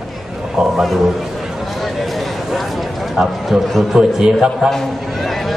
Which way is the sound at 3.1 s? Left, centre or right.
Centre.